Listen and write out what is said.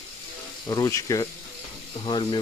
Ручки гальмів.